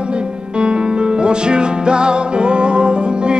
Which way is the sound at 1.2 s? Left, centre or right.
Right.